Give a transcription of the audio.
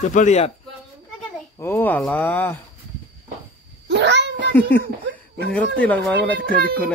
Coba lihat. Oh alah. Wis ngerti lah aku nek tiga.